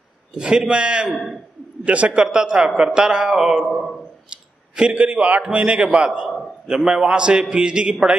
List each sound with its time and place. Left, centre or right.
0.3 s a man's voice: centre
1.0 s a man's voice: centre
1.9 s a man's voice: right
3.6 s a man's voice: centre
4.3 s a man's voice: centre
6.2 s a man's voice: centre
6.9 s a man's voice: centre